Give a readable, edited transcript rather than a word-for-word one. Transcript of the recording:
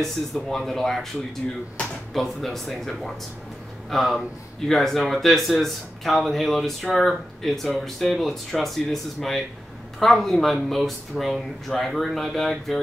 This is the one that'll actually do both of those things at once. You guys know what this is. Calvin Halo Destroyer. It's overstable. It's trusty. This is probably my most thrown driver in my bag. Very